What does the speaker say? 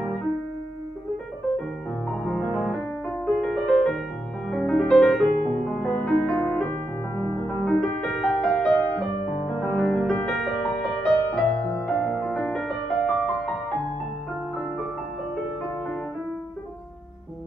(no speech)